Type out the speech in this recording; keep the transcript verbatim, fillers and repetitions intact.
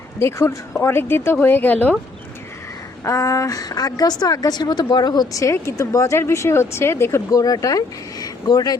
দেখুন, অনেক দিন তো হয়ে গেল, আখ গাছ তো আখ গাছের মতো বড় হচ্ছে, কিন্তু মজার বিষয় হচ্ছে দেখুন গোড়াটায় গোড়াটায়।